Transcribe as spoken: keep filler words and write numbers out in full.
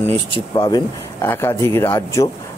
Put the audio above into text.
নিশ্চিত পাবেন একাধিক রাজ্য।